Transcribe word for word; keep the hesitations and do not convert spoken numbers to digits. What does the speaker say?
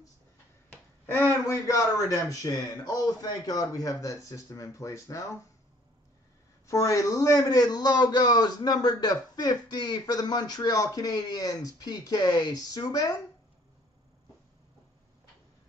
And we've got a redemption. Oh, thank God we have that system in place now. For a limited logos, numbered to fifty for the Montreal Canadiens, P K Subban.